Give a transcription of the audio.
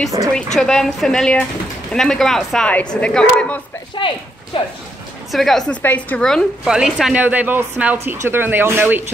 Used to each other and familiar. And then we go outside, so they've got a bit more space. Shane, shush. So we got some space to run, but at least I know they've all smelt each other and they all know each